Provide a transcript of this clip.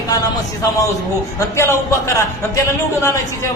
काना म्हशीचा माऊस भाऊ, आणि त्याला उभा करा आणि त्याला निवडून आणायची.